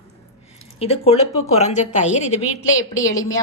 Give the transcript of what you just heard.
இது கொழுப்பு குறைஞ்ச தயிர். இது வீட்டில் எப்படி எளிமையாக